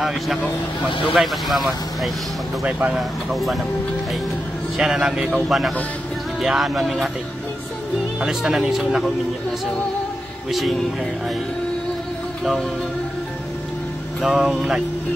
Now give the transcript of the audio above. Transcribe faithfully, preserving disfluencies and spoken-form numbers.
Wish nako magdugay pa si mama, ay magdugay pa nga makauban ako. Ay siya na lang kay kauban ako. Ibiyaan man ming ate. Halos tanan igsoon nako minyo na, so wishing her ay long long life.